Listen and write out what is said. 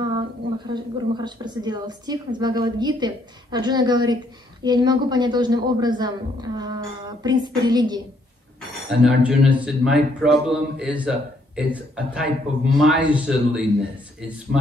Гуру Махарадж процитировал стих из Бхагавад-гиты. Арджуна говорит: я не могу понять должным образом принципы религии. And Arjuna said, my problem is it's a type of miserliness. It's